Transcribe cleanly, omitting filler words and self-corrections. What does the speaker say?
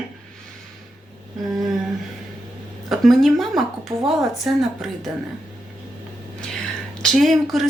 От мені мама купувала це на придане. Чи я їм